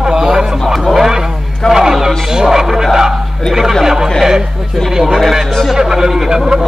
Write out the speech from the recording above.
Ma poi cavallo di sua proprietà. Ricordiamo che Filippo gareggia sia per la Limited.